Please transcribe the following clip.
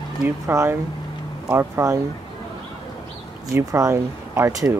U prime, R prime, U prime, R2.